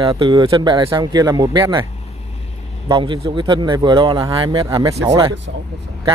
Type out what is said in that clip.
Từ chân bệ này sang kia là 1 mét này. Vòng trên chỗ cái thân này vừa đo là 2 mét, à mét 6 này.